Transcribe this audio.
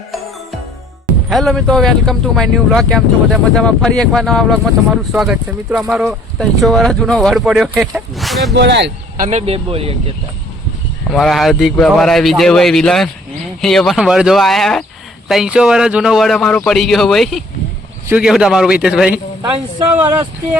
Hello મિત્રો, welcome to my new vlog. કેમ છો બધા, મજામાં? ફરી એકવાર નવા વ્લોગમાં તમારું સ્વાગત છે. મિત્રો, અમારો 300 વર્ષ જૂનો વડ પડ્યો છે. અમે બોલાય, અમે બે બોલીએ કે. અમારા હાર્દિકભાઈ, અમારા વિજયભાઈ વિલન, એ પણ વડ જોવા આયા. 300 વર્ષ જૂનો વડ અમારો પડી ગયો ભાઈ. શું કેવું તમારું, હિતેશભાઈ? 300 વર્ષથી.